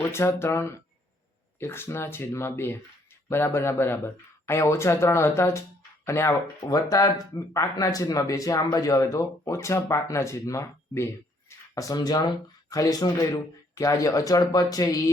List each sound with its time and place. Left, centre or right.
0.0 s speech: left
6.7 s speech: left
11.7 s speech: left
11.9 s speech: left
12.7 s speech: left